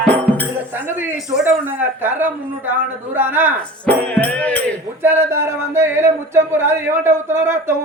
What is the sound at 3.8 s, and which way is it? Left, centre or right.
Music, centre.